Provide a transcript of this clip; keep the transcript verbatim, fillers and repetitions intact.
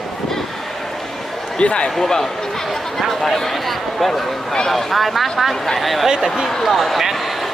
พี่ถ่ายคู่เปล่าถ่ายไหมเพื่อนผมเองถ่ายเรา ถ่ายมามา ถ่ายให้มา เฮ้ยแต่พี่หล่อ แม็ก